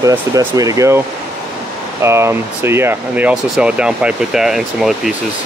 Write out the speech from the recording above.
But that's the best way to go. So yeah, and they also sell a downpipe with that and some other pieces.